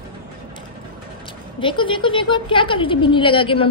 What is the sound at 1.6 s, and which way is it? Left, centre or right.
A woman's voice, centre.